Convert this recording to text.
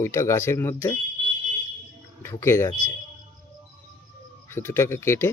ওইটা গাছের মধ্যে ঢুকে যাচ্ছে। সুতোটাকে কেটে।